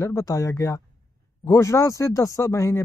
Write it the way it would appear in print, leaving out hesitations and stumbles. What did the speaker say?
बताया गया। घोषणा से 10 महीने।